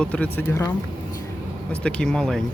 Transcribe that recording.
130 грам. Ось такий маленький.